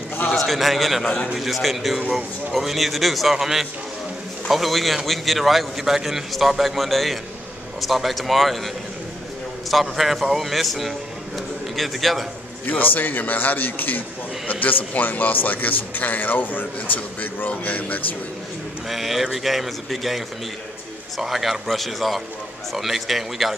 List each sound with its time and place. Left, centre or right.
0.3 s a man's voice: centre
1.0 s a man's voice: centre
1.3 s a man's voice: centre
9.7 s a man's voice: centre
12.6 s a man's voice: left
18.9 s a man's voice: centre